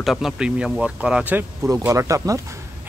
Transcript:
আপনার premium work করা আছে, পুরো গলাটা আপনার।